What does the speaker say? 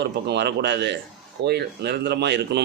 ஒரு பக்கம் வரக்கூடாது, கோயில் நிரந்தரமாக இருக்கணும்.